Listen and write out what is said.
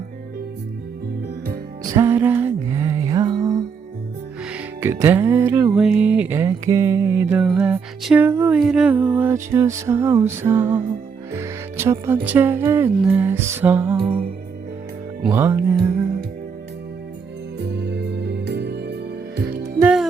사랑해요. 그대를 위해 기도해 주 이루어 주소서. 첫 번째 내 소원은 내.